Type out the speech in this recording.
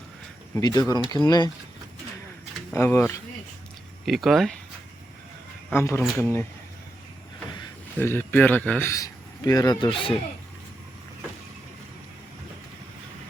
Video করম কেমনে, আবার কি কয় আম পারম কেমনে। এই যে পেয়ারা গাছ, পেয়ারা ধরছে।